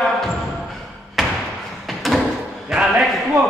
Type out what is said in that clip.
Ja, lekker, kom op.